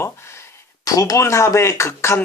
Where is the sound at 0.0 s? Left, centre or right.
Left.